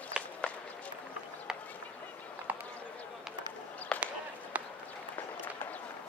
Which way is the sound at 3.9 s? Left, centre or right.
Left.